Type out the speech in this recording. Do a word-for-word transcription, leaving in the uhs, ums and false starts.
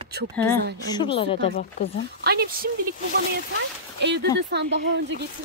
Çok Ha, güzel. Annem, süper. şuralara da bak kızım. Annem şimdilik bu bana yeter. Evde de sen daha önce getir.